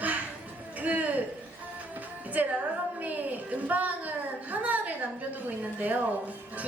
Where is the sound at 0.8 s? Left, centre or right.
Right.